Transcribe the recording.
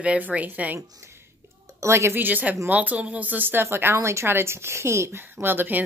Everything. Like if you just have multiples of stuff, like I only try to keep, well, depends.